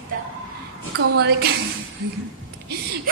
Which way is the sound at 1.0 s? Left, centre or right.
Right.